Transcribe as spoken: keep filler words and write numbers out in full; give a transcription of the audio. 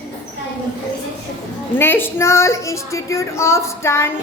National Institute of Standard.